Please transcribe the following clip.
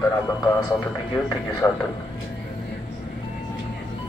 Tanah Bangka 1771.